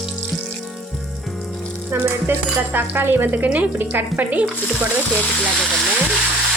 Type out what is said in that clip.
நம்ம எடுத்து வச்சிருந்த தக்காளி வந்துக்குன்னு இப்படி கட் பண்ணி இது கூடவே சேர்த்துக்கலாங்க கண்ணு.